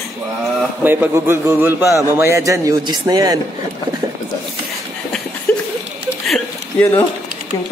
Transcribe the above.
Wow. May pag-google-google pa. Mamaya dyan, UGs na yan. Yun oh. Yung